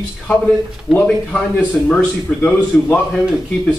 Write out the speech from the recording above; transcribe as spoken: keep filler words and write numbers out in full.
Covenant, loving kindness, and mercy for those who love him and keep his